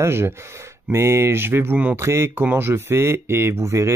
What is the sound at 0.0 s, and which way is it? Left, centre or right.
Speech, right.